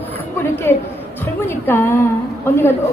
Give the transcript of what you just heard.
이렇게 젊으니까 언니가 너무.